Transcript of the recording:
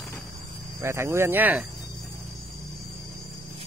Về Thái Nguyên nhá.